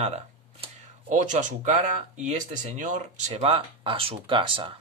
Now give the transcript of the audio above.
Nada. 8 a su cara y este señor se va a su casa.